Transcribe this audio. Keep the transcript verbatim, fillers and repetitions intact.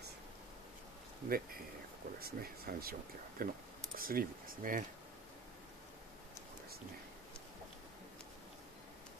で、えー、ここですね。三焦経は手の薬指ですね。ここですね。